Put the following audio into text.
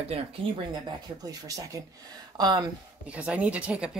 Dinner. Can you bring that back here, please, for a second? Because I need to take a picture.